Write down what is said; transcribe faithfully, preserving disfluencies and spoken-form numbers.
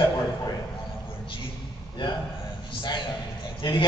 That work for you? Uh, my boy G. Yeah? Uh, if you sign it, I'll get a tattoo. Did you